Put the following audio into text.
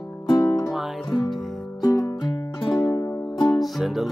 Widened it. Send a